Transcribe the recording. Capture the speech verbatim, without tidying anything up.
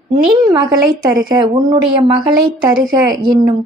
நின் மகளை தருக, உன்னுடைய மகளை தருக என்னும்.